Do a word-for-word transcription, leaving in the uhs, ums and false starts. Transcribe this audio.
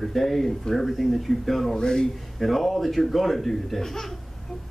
Today and for everything that you've done already and all that you're gonna do today.